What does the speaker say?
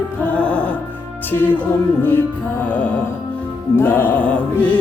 바치옵니다. 나.